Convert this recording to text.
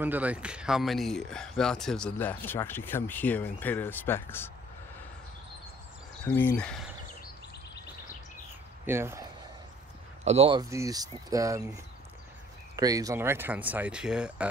Wonder like how many relatives are left to actually come here and pay their respects. I mean, you know, a lot of these graves on the right hand side here